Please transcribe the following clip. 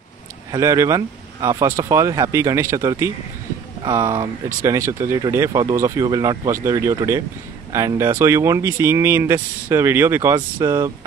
Hello everyone. First of all, happy Ganesh Chaturthi. It's Ganesh Chaturthi today for those of you who will not watch the video today. And so you won't be seeing me in this video because